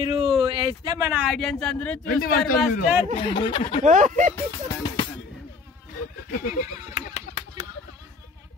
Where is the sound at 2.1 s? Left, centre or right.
Left.